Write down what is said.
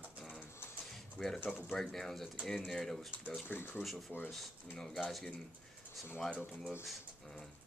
We had a couple breakdowns at the end there that was pretty crucial for us. You know, guys getting some wide open looks.